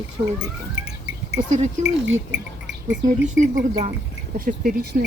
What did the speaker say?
Чоловіка. Осиротіли діти, восьмирічний Богдан та шестирічний.